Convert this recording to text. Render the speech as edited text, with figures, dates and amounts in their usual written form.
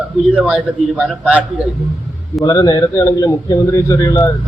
ഉചിതമായിട്ടുള്ള തീരുമാനം പാർട്ടി കൈക്കൊള്ളും. വളരെ നേരത്തെ ആണെങ്കിലും മുഖ്യമന്ത്രിയെ ചൊല്ലിയുള്ള.